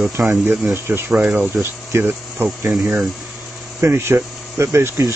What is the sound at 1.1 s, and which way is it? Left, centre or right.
Speech, right.